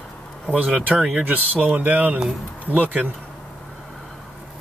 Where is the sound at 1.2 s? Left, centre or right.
Right.